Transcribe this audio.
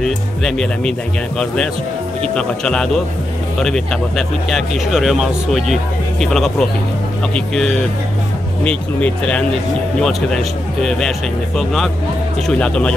Remélem, mindenkinek az lesz, hogy itt vannak a családok, a rövid távot lefutják, és öröm az, hogy itt vannak a profik, akik 4 kilométeren, 8 kilométeren versenyezni fognak, és úgy látom, nagyon.